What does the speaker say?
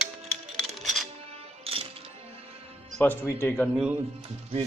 First we take a new, we